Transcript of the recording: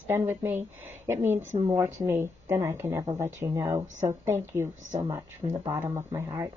Spend with me. It means more to me than I can ever let you know. So thank you so much from the bottom of my heart.